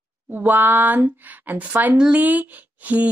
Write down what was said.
1, and finally he